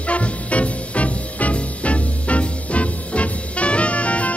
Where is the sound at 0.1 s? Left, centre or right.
Left.